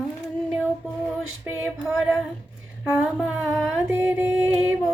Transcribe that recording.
ধান্য পুষ্পে ভরা আমাদের।